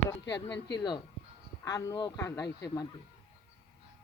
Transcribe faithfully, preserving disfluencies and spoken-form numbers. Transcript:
Chairman ছিল, আনুও খাদাইছে মাটি।